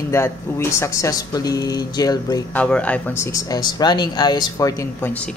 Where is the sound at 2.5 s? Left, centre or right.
Centre.